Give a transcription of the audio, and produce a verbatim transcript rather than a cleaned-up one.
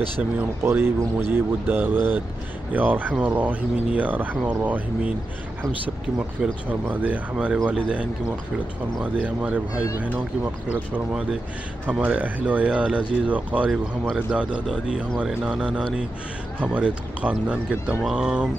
समीउन क़रीब मुजीबुद दावात। या अरहमर राहिमीन, या अरहमर राहिमीन, हम सब की मग़फ़िरत फ़रमा दे, हमारे वालिदैन की मग़फ़िरत फ़रमा दे, हमारे भाई बहनों की मग़फ़िरत फ़रमा दे, हमारे अहल व अयाल अज़ीज़ व अक़ारिब, हमारे दादा दादी, हमारे नाना नानी, हमारे ख़ानदान के तमाम।